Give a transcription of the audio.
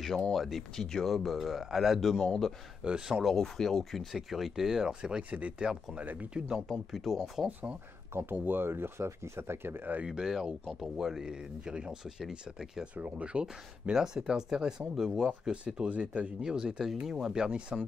Gens à des petits jobs à la demande, sans leur offrir aucune sécurité. Alors c'est vrai que c'est des termes qu'on a l'habitude d'entendre plutôt en France, hein, quand on voit l'URSSAF qui s'attaque à Uber ou quand on voit les dirigeants socialistes s'attaquer à ce genre de choses. Mais là, c'est intéressant de voir que c'est aux États-Unis où un Bernie Sanders